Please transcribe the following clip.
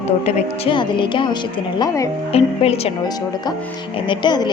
തൊട്ട് വെച്ച് അതിലേക്ക് ആവശ്യത്തിനുള്ള വെളിച്ചെണ്ണ ഒഴിച്ച് കൊടുക്കുക. എന്നിട്ട് അതിലേക്ക്